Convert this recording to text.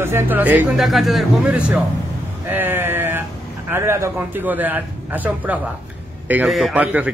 Centro, la segunda calle del comercio. Al lado contigo de Acción Plaza. En Autopartes.